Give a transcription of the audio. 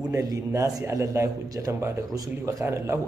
Linnasi ala Allahi hujjatan ba'da rusuli wa kana Allahu.